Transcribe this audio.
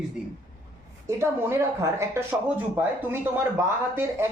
দিন। এটা মনে রাখার একটা সহজ উপায়, তুমি তোমার বাঁ হাতের এক